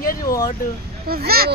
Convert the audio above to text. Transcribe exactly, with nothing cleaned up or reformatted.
Water.